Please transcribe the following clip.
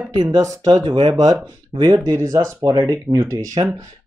In the Sturge-Weber, where there is a sporadic mutation.